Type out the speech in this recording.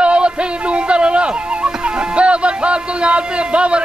اٿئي ڏونگر را، بي وفا دنيا تي باور.